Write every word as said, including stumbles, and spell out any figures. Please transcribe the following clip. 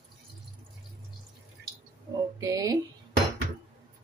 Okay.